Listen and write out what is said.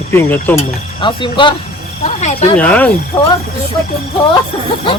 ปิ้งกับต้ม เอาซิมก่อน ต้องให้ ชิมหยัง โทหรือประจุมโท